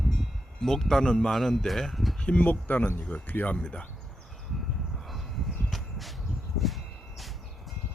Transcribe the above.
목단은 많은데 흰 목단은 이거 귀합니다.